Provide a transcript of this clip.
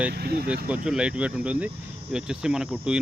వేసుకోవచ్చు, light weight ఉంటుంది. ఇది వచ్చేసి మనకు 2 ఇన్.